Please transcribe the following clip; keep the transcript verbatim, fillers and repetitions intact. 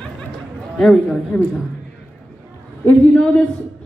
There we go, here we go. If you know this.